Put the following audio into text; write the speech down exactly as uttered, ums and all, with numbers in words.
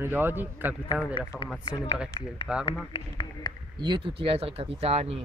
Dodi, capitano della formazione Bretti del Parma. Io e tutti gli altri capitani.